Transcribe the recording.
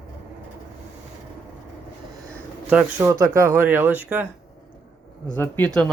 Так що така горілочка запітана.